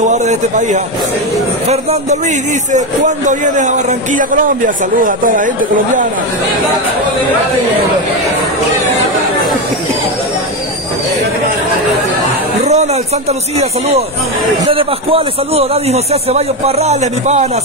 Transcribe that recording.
Jugadores de este país. Fernando Luis dice, ¿cuándo vienes a Barranquilla, Colombia? Saludos a toda la gente colombiana. Ronald Santa Lucía, saludos. Desde Pascuales, saludos. David José Ceballos Parrales, mi pana.